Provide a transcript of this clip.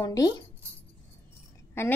And.